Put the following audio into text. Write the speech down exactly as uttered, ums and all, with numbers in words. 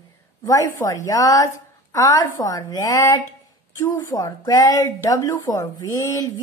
Y for yacht, R for rat, Q for quail, W for whale.